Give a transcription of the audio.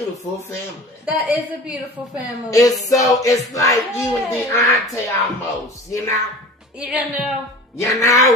Beautiful family. That is a beautiful family. It's like you and Deontay almost, you know? You know. You know?